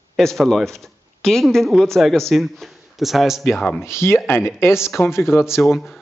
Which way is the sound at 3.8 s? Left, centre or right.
Left.